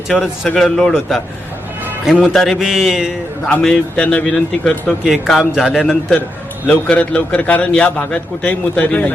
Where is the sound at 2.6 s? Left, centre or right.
Centre.